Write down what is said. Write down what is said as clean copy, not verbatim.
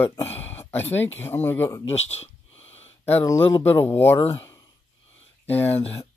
But I think I'm going to go just add a little bit of water and